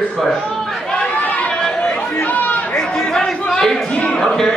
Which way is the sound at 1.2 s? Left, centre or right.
Left.